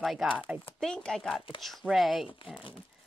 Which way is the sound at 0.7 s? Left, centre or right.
Centre.